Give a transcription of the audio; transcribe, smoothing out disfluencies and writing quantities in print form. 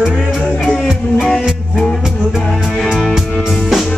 River can't wait for another night.